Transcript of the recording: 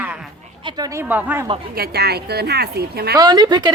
ไอ้ตัวนี้บอกให้บอกอย่าจ่ายเกิน50ใช่ไหม เออนี่ผิดก